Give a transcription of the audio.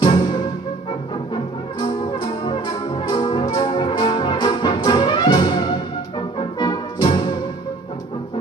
(no speech)